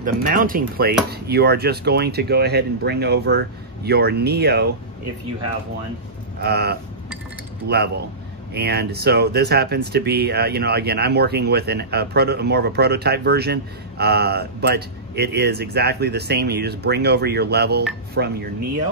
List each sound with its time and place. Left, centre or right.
0.0 s speech: right
6.4 s speech: right